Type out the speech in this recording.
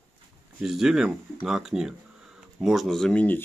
Изделием на окне можно заменить.